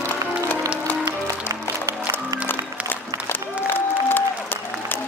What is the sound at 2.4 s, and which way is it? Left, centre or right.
Music, left.